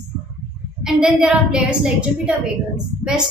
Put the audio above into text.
And then there are players like Jupiter Wagons, Best.